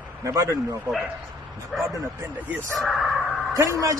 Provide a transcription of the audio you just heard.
Na bado nimeokoka. Na bado napenda Yesu. Can you imagine?